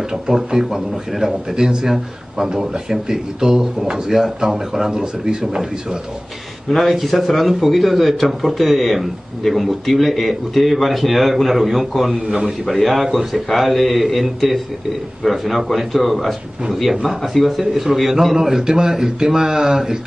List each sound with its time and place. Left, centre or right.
0.4 s speech: centre